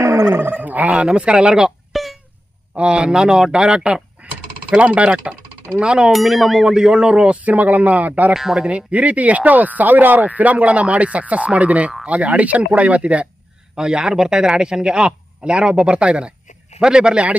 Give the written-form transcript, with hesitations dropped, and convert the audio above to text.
ನಮಸ್ಕಾರ ಎಲ್ಲರಿಗೂ. ನಾನು director, film director. ನಾನು ಮಿನಿಮಮ್ ಒಂದು 700 ಸಿನಿಮಾಗಳನ್ನು ಡೈರೆಕ್ಟ್ ಮಾಡಿದ್ದೀನಿ. ಈ ರೀತಿ ಎಷ್ಟೋ ಸಾವಿರಾರು ಫಿಲಮ್ಗಳನ್ನು ಮಾಡಿ ಸಕ್ಸಸ್ ಮಾಡಿದ್ದೀನಿ. ಹಾಗೆ ಆಡಿಷನ್ ಕೂಡ ಇವತ್ತಿದೆ. ಯಾರು ಬರ್ತಾ ಇದ್ದಾರೆ ಆಡಿಷನ್ಗೆ? ಅಲ್ಲಿ ಯಾರೋ ಒಬ್ಬ ಬರ್ತಾ ಇದ್ದಾನೆ, ಬರಲಿ ಬರಲಿ.